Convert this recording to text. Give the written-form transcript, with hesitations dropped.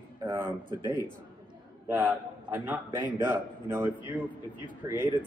to date that I'm not banged up. You know, if you've created